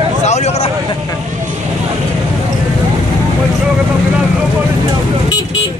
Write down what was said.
Saúl.